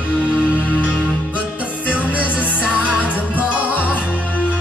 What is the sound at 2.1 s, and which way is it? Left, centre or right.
Music, right.